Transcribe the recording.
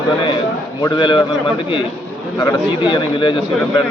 3,100 మందికి అక్కడ సీది అనే విలేజ్ సీతంపేట.